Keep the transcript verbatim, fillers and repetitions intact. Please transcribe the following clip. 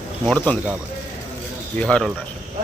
ముడుతుంది కాబట్టి బీహార్ వాళ్ళు రాశారు.